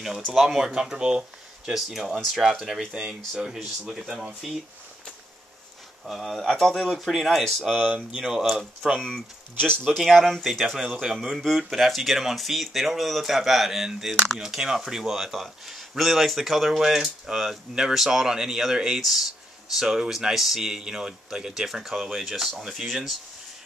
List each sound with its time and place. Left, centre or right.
0.3 s speech: centre
1.7 s speech: centre
2.9 s speech: centre
6.0 s speech: centre
7.7 s speech: right
8.2 s speech: centre
9.8 s speech: centre